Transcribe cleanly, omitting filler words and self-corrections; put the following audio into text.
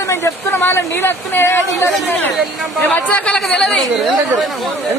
మేము చెప్తున్నాం, వాళ్ళ నీళ్ళు వస్తున్నాయి, నీళ్ళు వస్తున్నాయి. మేము వచ్చేకలకు తెలియదు.